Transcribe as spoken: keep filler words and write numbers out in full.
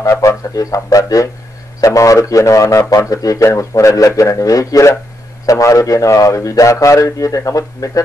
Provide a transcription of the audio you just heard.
ආනාපාන සතිය සම්බන්ධයෙන් සමහරු කියනවා ආනාපාන සතිය කියන්නේ හුස්ම රැල්ලක් ගැන නෙවෙයි කියලා. සමහරු කියනවා විවිධාකාර විදියට. නමුත් මෙතන.